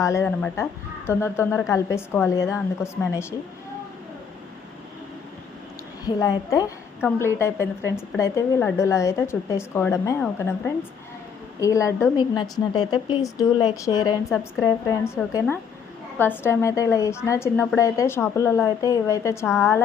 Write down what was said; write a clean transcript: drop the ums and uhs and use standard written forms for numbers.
రాలేదనమాట. తొందర తొందర కలిపేసుకోవాలి కదా, అందుకోసం అనేసి ఇలా అయితే కంప్లీట్ అయిపోయింది ఫ్రెండ్స్. ఇప్పుడైతే ఇవి లడ్డూలాగా అయితే చుట్టేసుకోవడమే. ఓకేనా ఫ్రెండ్స్? ఈ లడ్డు మీకు నచ్చినట్టయితే please do like, share and subscribe friends. ఓకేనా? ఫస్ట్ టైం అయితే ఇలా చేసిన. చిన్నప్పుడు అయితే షాపులలో అయితే ఇవైతే చాలా.